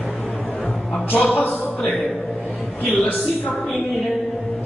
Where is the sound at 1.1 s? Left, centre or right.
Left.